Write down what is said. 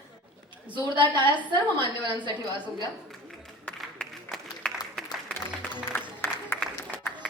जोरदार टाळ्या सर्व मान्यवरांसाठी वाजवूया.